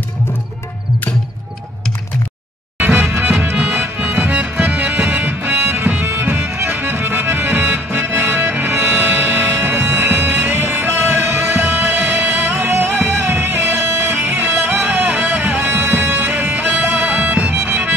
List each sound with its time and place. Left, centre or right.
2.8 s music: right